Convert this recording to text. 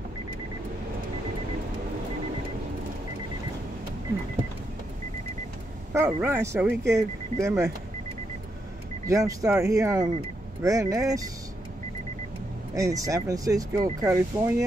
Alright, so we gave them a jump start here on Van Ness in San Francisco, California.